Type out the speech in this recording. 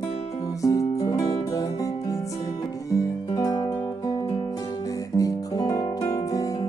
Così come David vinse Golia, il nemico tu.